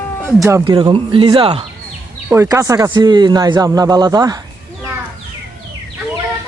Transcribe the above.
জাম কিরকম লিজা? ওই কাছাকাছি নাই জাম না বালাতা?